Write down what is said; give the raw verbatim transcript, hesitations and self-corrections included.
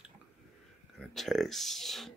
Gonna taste.